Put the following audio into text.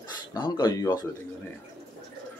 なんか言い忘れてんけどね。